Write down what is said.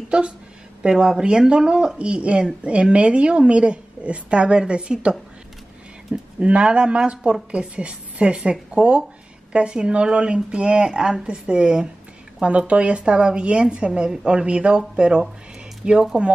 Pero abriéndolo y en medio, mire, está verdecito. Nada más porque se secó, casi no lo limpié antes de cuando todavía estaba bien, se me olvidó, pero yo como